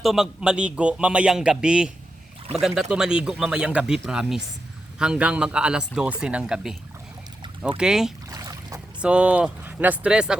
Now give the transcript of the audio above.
To maligo mamayang gabi. Maganda to maligo mamayang gabi, promise. Hanggang mag-aalas 12 ng gabi. Okay? So, na-stress ako.